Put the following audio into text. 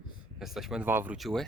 Jesteśmy dwa wróciły.